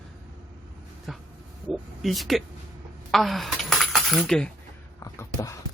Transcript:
자, 오, 20개. 아, 2개. 아깝다.